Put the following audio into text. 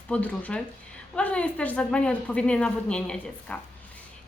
W podróży. Ważne jest też zadbanie o odpowiednie nawodnienie dziecka.